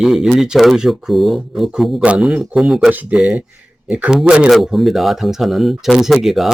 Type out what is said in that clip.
1, 2차 오일쇼크 그 구간 고물가 시대 그 구간이라고 봅니다. 당사는 전 세계가.